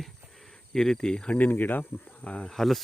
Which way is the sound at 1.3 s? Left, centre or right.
Left.